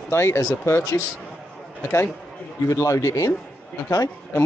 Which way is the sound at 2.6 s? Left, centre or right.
Left.